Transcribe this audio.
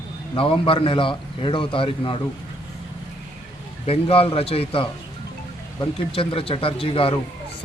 November నెల 7వ తారీఖు నాడు బెంగాల్ రచయిత బంకించంద్ర చటర్జీ గారు.